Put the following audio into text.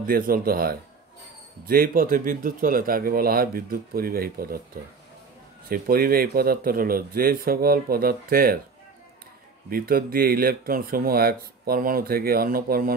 দিয়ে চলতে হয়। যেই পথে বিদ্যুৎ চলে তাকে বলা হয় বিদ্যুৎ পরিবাহী পদার্থ। সেই পরিবাহী পদার্থ হলো যে সকল পদার্থের ভিতর দিয়ে ইলেকট্রন সমূহ এক পরমাণু থেকে অন্য পরমাণু।